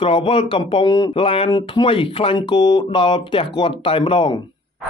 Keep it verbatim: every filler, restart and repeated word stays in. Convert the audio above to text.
ក្រវិលកំប៉ុងឡានថ្មីខ្លាញ់គោដល់ផ្ទះគាត់តែម្ដង។